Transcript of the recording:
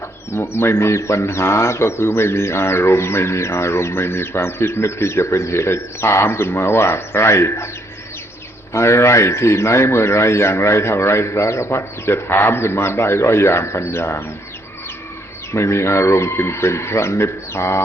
ไม่มีปัญหาก็คือไม่มีอารมณ์ไม่มีอารมณ์ไม่มีความคิดนึกที่จะเป็นเหตุให้ถามขึ้นมาว่าใคร อะไรที่ไหนเมื่อไรอย่างไรเท่าไรสารพัดที่จะถามขึ้นมาได้ร้อยอย่างพันอย่าง ไม่มีอารมณ์จึงเป็นพระนิพพา